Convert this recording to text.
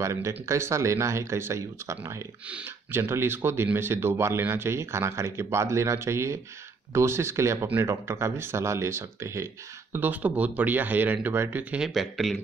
बारे में देखें, कैसा लेना है, कैसा यूज़ करना है। जनरली इसको दिन में से 2 बार लेना चाहिए, खाना खाने के बाद लेना चाहिए। डोसेस के लिए आप अपने डॉक्टर का भी सलाह ले सकते हैं। तो दोस्तों बहुत बढ़िया हायर एंटीबायोटिक है, बैक्टीरियल।